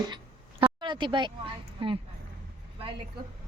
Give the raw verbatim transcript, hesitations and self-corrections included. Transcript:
ಬಾಯ್. ಹ್ಞೂ. ಬಾಯ್.